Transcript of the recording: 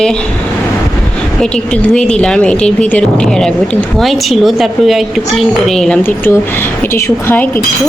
এটা একটু ধুয়ে দিলাম, এটার ভিতরে উঠে রাখবো। এটা ধোয়াই ছিল, তারপরে একটু ক্লিন করে নিলাম। তো একটু এটা শুকায় একটু।